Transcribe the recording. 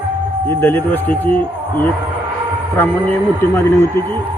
ही दलित वस्तीची एक प्रामाण्य मोठी मागणी होती की.